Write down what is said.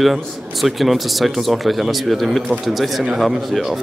Wieder zurückgehen und es zeigt uns auch gleich an, dass wir den Mittwoch, den 16. haben, hier auf.